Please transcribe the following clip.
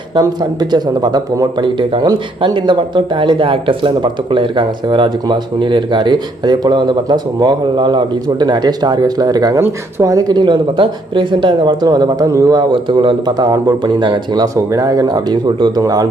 நம்ம Sun pictures வந்து பார்த்தா ப்ரொமோட் பண்ணிக்கிட்டு இருக்காங்க. அண்ட் இந்த படத்தில் பேன் இந்தியா ஆக்டர்ஸ்லாம் இந்த படத்துக்குள்ளே இருக்காங்க. சிவராஜ்குமார், சுனில் இருக்காரு. அதே போல் வந்து பார்த்தா ஸோ மோகன்லால் அப்படின்னு சொல்லிட்டு நிறைய ஸ்டார் கேஸ்ட்லாம் இருக்காங்க. ஸோ அதுக்கிடையில் வந்து பார்த்தா ரீசெண்டாக இந்த படத்தில் வந்து பார்த்தா நியூவாக ஒருத்தவங்களை வந்து பார்த்தா ஆன்போர்ட் பண்ணியிருந்தாங்க வச்சுங்களா. ஸோ விநாயகன் அப்படின்னு சொல்லிட்டு ஒருத்தவங்களை ஆன்